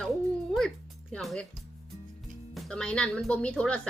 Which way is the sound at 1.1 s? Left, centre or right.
Centre.